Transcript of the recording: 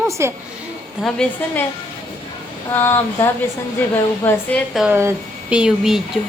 શું છે? ધાબે છે ને, આમ ધાબે સંજયભાઈ ઊભા છે તો પીયુ બી જો.